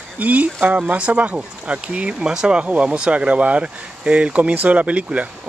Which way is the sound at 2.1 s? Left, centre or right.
Centre.